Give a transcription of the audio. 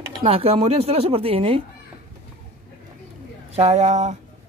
Nah, kemudian setelah seperti ini, saya